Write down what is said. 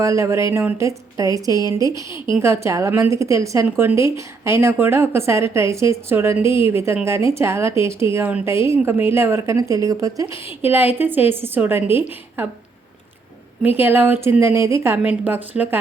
వాళ్ళు ఎవరైనా ఉంటే ట్రై చేయండి. ఇంకా చాలామందికి తెలుసు అనుకోండి, అయినా కూడా ఒకసారి ట్రై చేసి చూడండి. ఈ విధంగానే చాలా టేస్టీగా ఉంటాయి. ఇంకా మీలో ఎవరికైనా తెలియకపోతే ఇలా అయితే చేసి చూడండి. మీకు ఎలా వచ్చిందనేది కామెంట్ బాక్స్లో.